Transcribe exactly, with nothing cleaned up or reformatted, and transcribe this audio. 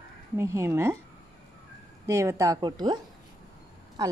මෙහෙම දේවතා කොටුව.